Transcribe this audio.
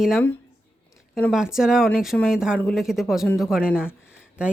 নিলাম, কেন বাচ্চারা অনেক সময় ধারগুলো খেতে পছন্দ করে না, তাই।